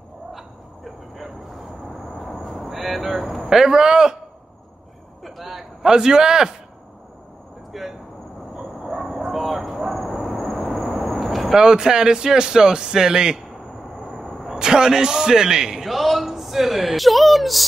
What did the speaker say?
Hey, bro. Back. How's UF? It's good. It's far. Oh, Tennis, you're so silly. Tennis silly. John Silly. John.